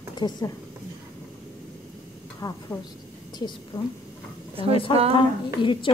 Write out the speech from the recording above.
됐어요. Half teaspoon. 그다음에 설탕. 설탕.